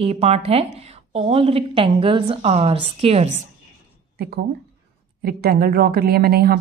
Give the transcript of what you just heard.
ए part है all rectangles are squares. देखो rectangle draw कर लिया मैंने यहाँ।